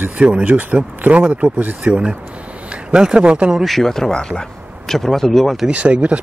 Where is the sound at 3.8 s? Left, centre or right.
Centre.